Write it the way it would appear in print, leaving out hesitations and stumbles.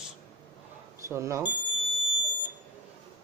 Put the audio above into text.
So now.